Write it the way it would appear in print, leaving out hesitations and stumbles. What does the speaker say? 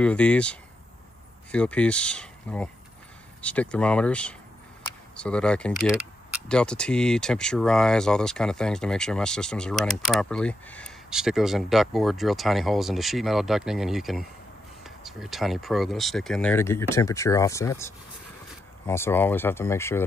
Of these Fieldpiece little stick thermometers so that I can get delta T, temperature rise, all those kind of things to make sure my systems are running properly. Stick those in ductboard, drill tiny holes into sheet metal ducting, and you can, it's a very tiny probe that'll stick in there to get your temperature offsets. Also, always have to make sure that